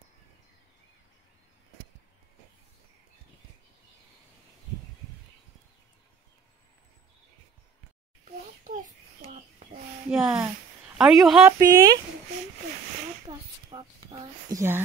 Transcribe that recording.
Yeah. Are you happy? Yeah.